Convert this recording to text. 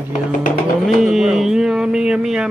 Yummy, yummy, yummy, yummy.